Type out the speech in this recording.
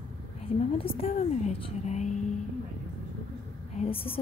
Айде, мама, да ставаме вече, Рай. Айде да се.